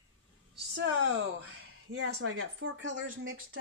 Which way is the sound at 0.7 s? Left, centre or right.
Right.